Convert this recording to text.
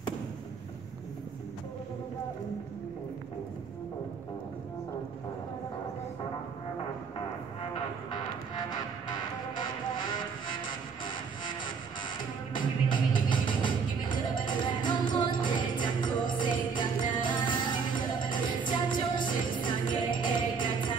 넌 뭔데 자꾸 생각나. 자존심 상해 애가.